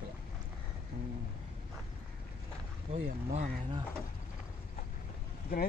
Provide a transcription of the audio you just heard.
ఓ అమ్మా నాయనా.